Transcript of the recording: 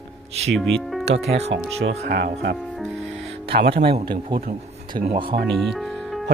ชีวิตก็แค่ของชั่วคราวครับ ถามว่าทำไมผมถึงพูดถึงหัวข้อนี้